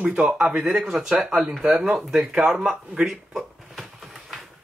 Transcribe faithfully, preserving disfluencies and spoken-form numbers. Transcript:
Subito a vedere cosa c'è all'interno del Karma Grip.